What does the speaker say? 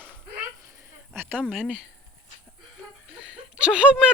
А там в мене. Чого ми